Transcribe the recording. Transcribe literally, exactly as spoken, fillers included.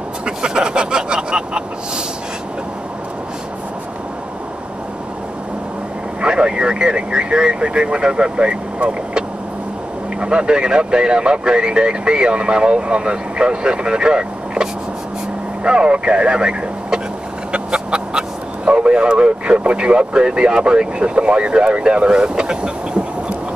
I thought you were kidding. You're seriously doing Windows Update Mobile. I'm not doing an update. I'm upgrading to X P on the my on the system in the truck. Oh, okay. That makes sense. Only on a road trip. Would you upgrade the operating system while you're driving down the road?